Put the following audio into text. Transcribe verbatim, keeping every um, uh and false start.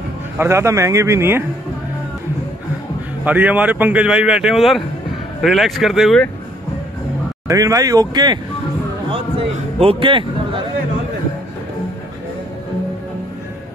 और ज़्यादा महंगे भी नहीं है। और ये हमारे पंकज भाई बैठे हैं उधर रिलैक्स करते हुए। नवीन भाई ओके ओके।